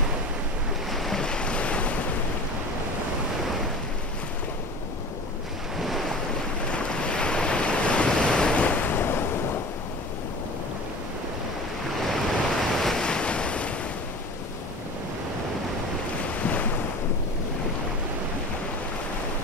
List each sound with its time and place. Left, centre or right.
0.9 s waves: centre
1.2 s waves: centre
5.8 s waves: centre
6.7 s waves: centre; by 9.6 s left
12.0 s waves: centre
16.3 s waves: left